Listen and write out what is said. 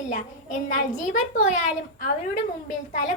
എന്നാൽ ജീവൻ പോയാലും അവരുടെ മുമ്പിൽ തല.